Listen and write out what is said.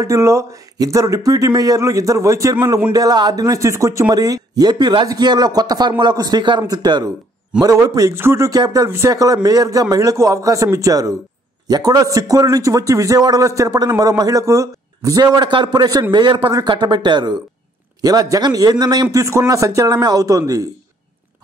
మున్సిపాలిటీల్లో ఇద్దరు డిప్యూటీ మేయర్లు, ఇద్దరు వైస్ చైర్మన్లు ఉండేలా ఆర్డినెన్స్ తీసుకొచ్చి మరీ ఏపీ రాజకీయాల్లో కొత్త ఫార్ములాకు శ్రీకారం చుట్టారు. మరోవైపు ఎగ్జిక్యూటివ్ క్యాపిటల్ విశాఖలో మేయర్గా మహిళకు అవకాశం ఇచ్చారు. ఎక్కడో సిక్కోలు నుంచి వచ్చి విజయవాడలో స్థిరపడిన మరో మహిళకు విజయవాడ కార్పొరేషన్ మేయర్ పదవి కట్టబెట్టారు. ఇలా జగన్ ఏ నిర్ణయం తీసుకున్నా సంచలనమే అవుతోంది.